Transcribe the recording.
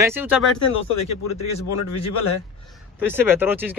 वैसे ऊंचा बैठते हैं दोस्तों, देखिए पूरे तरीके से बोनेट विजिबल है, तो इससे बेहतर वो चीज़।